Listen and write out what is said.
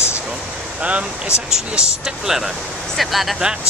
It's actually a stepladder. Stepladder. That's